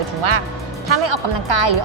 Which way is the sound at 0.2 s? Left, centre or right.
Right.